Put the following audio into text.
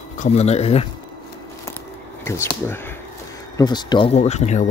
Coming out here. Because I don't know if it's dog walkers coming here.